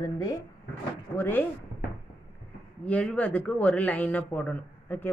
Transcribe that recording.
இருந்து ஒரு 70க்கு ஒரு லைனை போடணும். ஓகே.